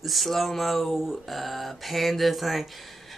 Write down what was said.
The slow-mo panda thing.